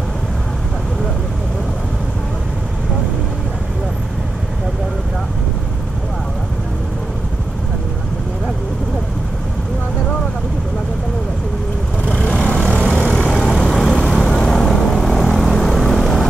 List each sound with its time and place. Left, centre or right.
12.0 s vehicle: centre